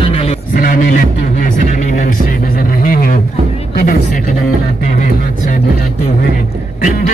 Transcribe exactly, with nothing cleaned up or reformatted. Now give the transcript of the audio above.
सलामी लेते हुए सलामी मंच से गुजर रहे हैं, कदम से कदम मिलाते हुए, हाथ से मिलाते हुए।